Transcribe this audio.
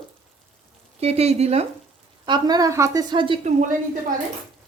কেটেই দিলাম। আপনারা হাতের সাহায্যে একটু মলে নিতে পারেন।